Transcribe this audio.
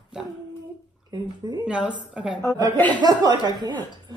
No. Can you see? No. Okay. Oh, okay. Like I can't.